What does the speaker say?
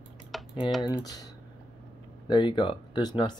And there you go. There's nothing.